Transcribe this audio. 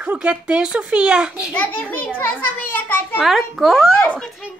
Kunne du gætte det, Sofia? Når det er min tur, så vil jeg godt Hvor er du god. Jeg skal tænke.